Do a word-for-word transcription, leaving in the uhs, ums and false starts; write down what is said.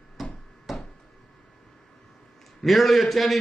Merely attending